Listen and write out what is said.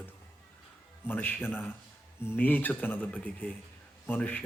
ಮನುಷ್ಯನ ನೀಚತನದ ಬಗೆಗೆ, ಮನುಷ್ಯ.